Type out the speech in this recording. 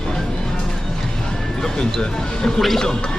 이렇게 이제 데코레이션.